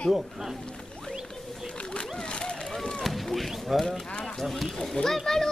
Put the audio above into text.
Tourne. Voilà.